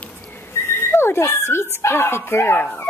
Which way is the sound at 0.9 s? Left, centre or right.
Left.